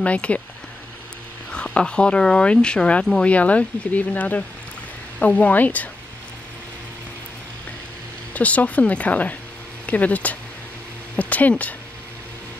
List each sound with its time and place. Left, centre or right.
0.0 s speech: centre
1.5 s speech: centre
8.3 s speech: centre